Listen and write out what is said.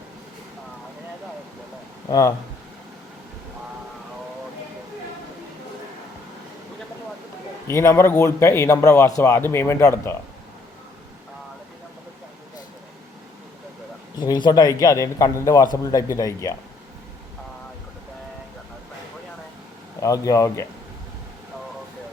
ആ. ഈ number Google പേ, ഈ നമ്പർ വാട്സപ്പ്. ആദ്യം പേയ്മെൻറ്റ് നടത്തുക. സ്ക്രീൻഷോട്ട് അയക്കുക, അത് കഴിഞ്ഞിട്ട് കണ്ടൻറ്റ് വാട്സപ്പിൽ ടൈപ്പ് ചെയ്ത് അയക്കുക. Okay okay.